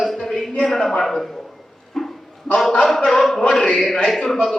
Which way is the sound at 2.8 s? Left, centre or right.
Centre.